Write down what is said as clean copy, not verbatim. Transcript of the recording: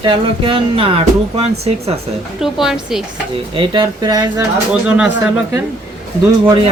এটা লোকেন 2.6 আছে। 2.6। জি, এইটার প্রাইস আর ওজন আছে লোকেন 2 ভরি।